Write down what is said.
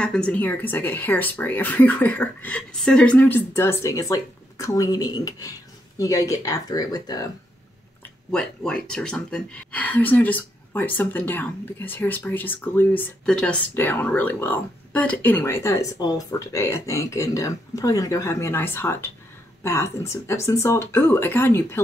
Happens in here because I get hairspray everywhere. So there's no just dusting, it's like cleaning. You gotta get after it with the wet wipes or something. There's no just wipe something down because hairspray just glues the dust down really well. But anyway, that is all for today, I think. And I'm probably gonna go have me a nice hot bath and some Epsom salt. Ooh, I got a new pillow.